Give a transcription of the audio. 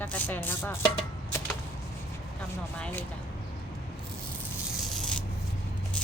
ตั๊กแตนแล้วก็ ทำหน่อไม้เลยจ้ะ